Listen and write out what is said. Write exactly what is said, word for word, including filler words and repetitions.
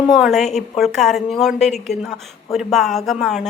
മോളെ ഇപ്പോൾ കരഞ്ഞുകൊണ്ടിരിക്കുന്ന ഒരു ഭാഗമാണ്.